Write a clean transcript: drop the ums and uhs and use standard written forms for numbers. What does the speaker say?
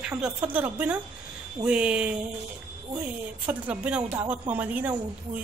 الحمد لله بفضل ربنا وبفضل ربنا ودعوات ماما لينا.